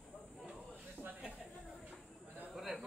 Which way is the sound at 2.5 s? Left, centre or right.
Centre.